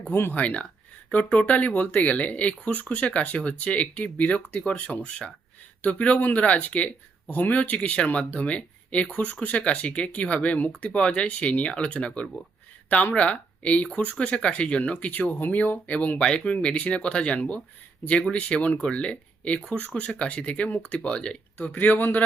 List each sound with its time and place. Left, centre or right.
0.1 s speech: left
0.3 s speech: left